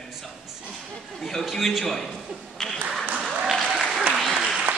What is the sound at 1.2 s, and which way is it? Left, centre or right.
A man's voice, centre.